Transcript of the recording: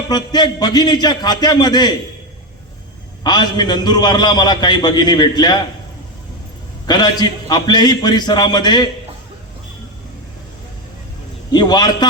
प्रत्येक भगिनीच्या खात्यामध्ये. आज मी नंदुरबारला मला काही भगिनी भेटल्या, कदाचित आपल्याही परिसरामध्ये ही वार्ता.